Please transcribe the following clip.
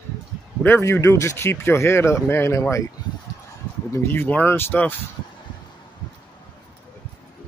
Whatever you do, just keep your head up, man. And like, when you learn stuff,